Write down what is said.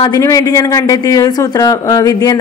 അതിനുവേണ്ടി ഞാൻ കണ്ടെത്തിയ ഒരു സൂത്രവിദ്യ.